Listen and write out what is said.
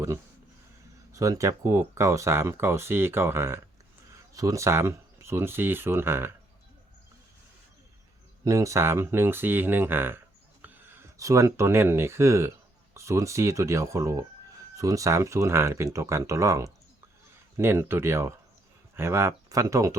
ส่วนจับคู่ 93 94 95 03 04 05 13 14 15ส่วนตัวเน้นนี่คือ 04 ตัวเดียวโคโล 03 05เป็นตัวกันตัวร่อง เน้นตัวเดียว ให้ว่าฟันธงตัว